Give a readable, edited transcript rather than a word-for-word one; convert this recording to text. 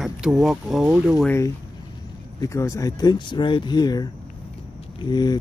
Have to walk all the way because I think right here.